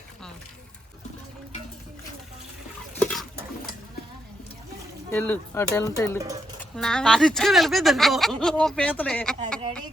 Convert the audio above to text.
వెళ్ళు, అటు వెళ్తే వెళ్ళు. అది ఇచ్చుకొని వెళ్ళిపోయింది అనుకో, ఓ పీతలే.